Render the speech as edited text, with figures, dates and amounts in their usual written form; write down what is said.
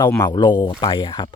เราเหมาโลไปอะครับ